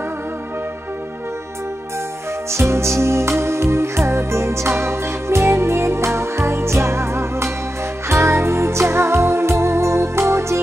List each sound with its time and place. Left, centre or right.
2.5 s music: right